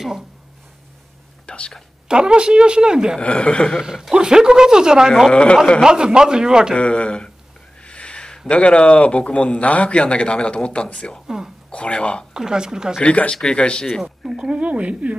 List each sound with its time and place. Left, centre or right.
1.4 s whispering: left
2.0 s speech: centre
3.2 s a man's voice: left
3.8 s speech: centre
5.3 s a man's voice: left
5.9 s speech: centre
6.8 s a man's voice: left
7.8 s a sound: left
8.5 s a man's voice: left
11.2 s speech: centre
11.7 s a man's voice: left
12.4 s speech: centre
13.0 s a man's voice: left
14.3 s speech: centre